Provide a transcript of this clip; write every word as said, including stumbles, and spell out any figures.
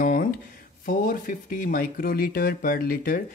Beyond four hundred fifty microliter per liter.